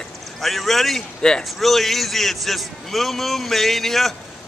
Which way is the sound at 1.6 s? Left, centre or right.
Centre.